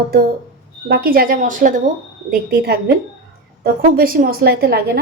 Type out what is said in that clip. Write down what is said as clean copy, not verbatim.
তো বাকি যা যা মশলা দেবো দেখতেই থাকবেন। তো খুব বেশি মশলা এতে লাগে না।